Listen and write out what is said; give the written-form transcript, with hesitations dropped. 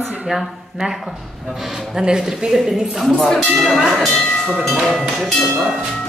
Ja, mehko. Da ne utrpi hrbtenica. Stopite malo na širše, tako.